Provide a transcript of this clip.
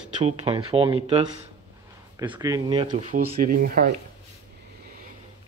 2.4 meters, basically near to full ceiling height.